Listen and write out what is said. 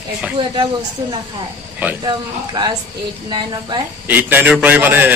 একো এটা বস্তু নাখায়। একদম ক্লাছ 8-9ৰ পৰাই। 8-9ৰ পৰাই মানে।